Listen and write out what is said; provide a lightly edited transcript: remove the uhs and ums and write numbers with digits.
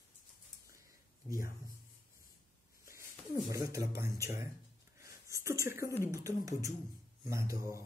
Vediamo. Come guardate la pancia, eh? Sto cercando di buttarlo un po' giù. Madonna.